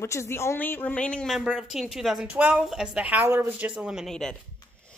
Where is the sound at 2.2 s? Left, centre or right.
Centre.